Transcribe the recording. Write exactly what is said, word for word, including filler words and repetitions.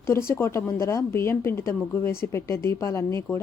తులసి కోట ముందర బియ్యం పిండితో ముగ్గు వేసి పెట్టే దీపాలన్నీ కూడా.